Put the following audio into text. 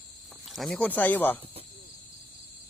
มีคนใส่อยู่บ่?